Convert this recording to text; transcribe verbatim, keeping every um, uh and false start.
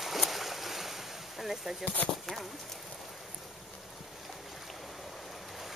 Unless I just have to jump.